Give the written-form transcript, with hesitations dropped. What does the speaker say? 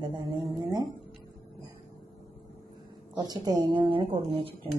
ഇങ്ങനെ കുറച്ച് തേങ്ങ ഇങ്ങനെ പൊടിഞ്ഞ് വെച്ചിട്ടുണ്ട്.